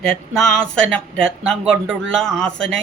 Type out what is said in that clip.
രത്നാസനം, രത്നം കൊണ്ടുള്ള ആസനം.